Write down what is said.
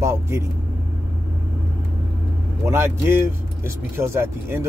About getting. When I give, it's because at the end